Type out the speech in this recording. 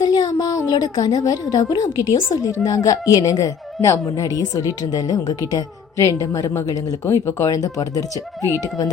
கௌசல்யா அம்மா அவங்களோட கணவர் ரகுராம் கிட்டயும் சொல்லியிருந்தாங்க. என்னங்க, நான் முன்னாடியே சொல்லிட்டு இருந்தேன்ல உங்ககிட்ட, ரெண்டு மருமகளுங்களுக்கும் இப்ப குழந்தை பிறந்துருச்சு, வீட்டுக்கு வந்து.